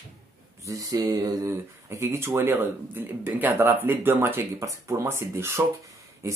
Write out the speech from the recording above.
C'est كي تولي نكهضر في les deux matchs parce que pour moi c'est des chocs.